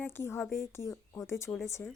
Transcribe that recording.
কি হবে, কি হতে চলেছে।